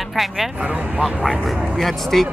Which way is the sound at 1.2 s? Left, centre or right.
Centre.